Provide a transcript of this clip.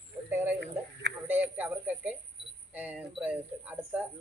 ഒട്ടേറെയുണ്ട്. അവിടെയൊക്കെ അവർക്കൊക്കെ അടുത്ത.